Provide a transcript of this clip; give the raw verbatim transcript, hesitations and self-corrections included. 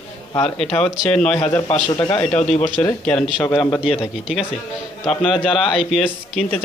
আর এটা হচ্ছে নয় হাজার পাঁচশো টাকা, এটাও দুই বছরের গ্যারান্টি সহকারে আমরা দিয়ে থাকি, ঠিক আছে। তো আপনারা যারা আইপিএস কিনতে